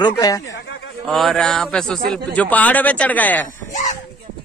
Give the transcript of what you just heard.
रुक गया और यहाँ पे सुशील जो पहाड़ों पे चढ़ गया है।